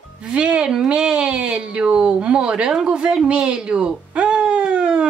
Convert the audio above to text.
Vermelho, morango vermelho.